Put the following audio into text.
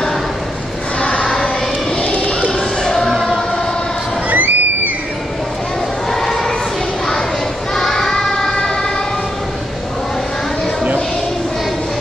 Yep.